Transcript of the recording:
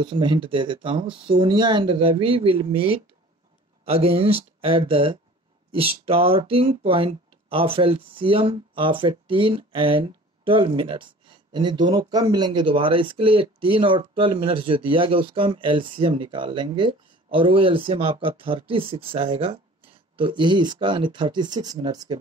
मैं हिंट दे देता हूँ। Sonia and Ravi will meet against at the starting point of LCM of 18 and 12 minutes, यानी दोनों कब मिलेंगे दोबारा, इसके लिए 18 और 12 मिनट्स जो दिया गया उसका हम एलसीएम निकाल लेंगे और वो एलसीएम आपका 36 आएगा। तो यही इसका यानी 36 मिनट्स के।